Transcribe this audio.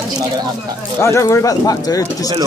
Oh, don't worry about the pack, dude. Just